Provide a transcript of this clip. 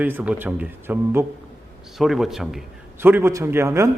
스위스 보청기, 전북 소리보청기. 소리보청기 하면